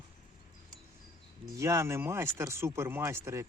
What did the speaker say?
Я не майстер, супермайстер, як